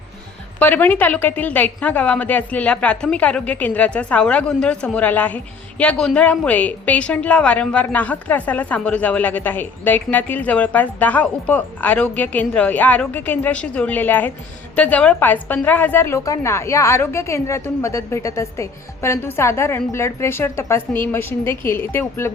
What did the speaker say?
परभणी तालुक्यातील दैठणा गावामध्ये असलेल्या प्राथमिक आरोग्य केंद्राचा सावळा गोंधळ समोर आला आहे. या गोंधळामुळे पेशंटला वारंवार नाहक त्रासाला सामोरं जावं लागत आहे. दैठणातील जवळपास 10 उप आरोग्य केंद्र या आरोग्य केंद्राशी जोडलेले आहेत, तर जवळपास 15,000 लोकांना या आरोग्य केंद्रातून मदत भेटत असते. परंतु साधारण ब्लड प्रेशर तपासणी मशीन देखील इथे उपलब्ध.